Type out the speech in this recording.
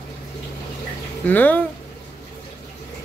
No.